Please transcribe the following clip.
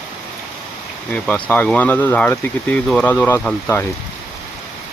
हे पहा, सागवानाचं झाड ती किती जोराजोरात हलतं आहे.